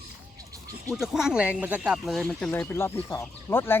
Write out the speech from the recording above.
กูจะคว้างแรงมันจะกลับเลย มันจะเลยเป็นรอบที่สองลดแรง